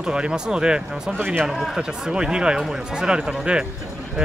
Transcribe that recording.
とがありますので、その時に僕たちはすごい苦い思いをさせられたので。